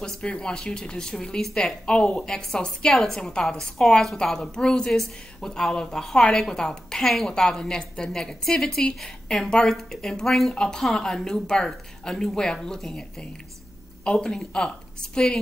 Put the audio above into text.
What Spirit wants you to do, to release that old exoskeleton with all the scars, with all the bruises, with all of the heartache, with all the pain, with all the negativity, and birth, and bring upon a new birth, a new way of looking at things, opening up, splitting.